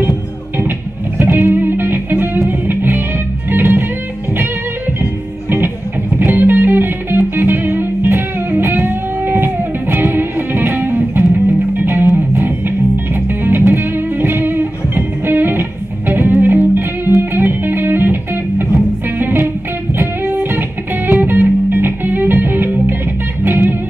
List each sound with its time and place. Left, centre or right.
0.6 s music: right
6.1 s music: right